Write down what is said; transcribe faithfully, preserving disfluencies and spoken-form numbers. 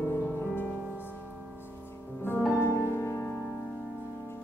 (no speech)